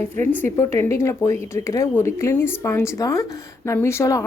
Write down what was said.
Friends, இப்போ ட்ரெண்டிங்கில் போய்கிட்டு இருக்கிற ஒரு கிளீனிங் ஸ்பாஞ்ச் தான் நான் மீஷோவில்.